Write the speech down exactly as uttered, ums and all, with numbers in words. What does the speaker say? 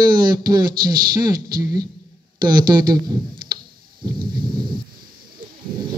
T V.